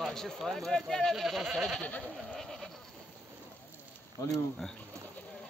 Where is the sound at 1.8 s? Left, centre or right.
Left.